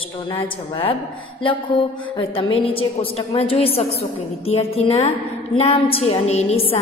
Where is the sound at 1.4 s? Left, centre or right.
Left.